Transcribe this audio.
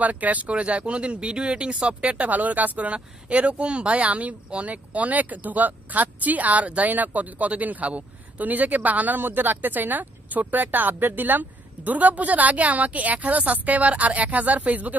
Crash করে যায়, কোনোদিন ভিডিও এডিটিং সফটওয়্যারটা ভালো করে কাজ করে না। এরকম ভাই আমি অনেক অনেক ধোকা খাচ্ছি, আর জানি না কতদিন খাবো। তো নিজেকে বাহানার মধ্যে রাখতে চাই না, ছোট্ট একটা আপডেট দিলাম। দুর্গাপূজার আগে আমাকে 1000 সাবস্ক্রাইবার আর 1000 ফেসবুকে।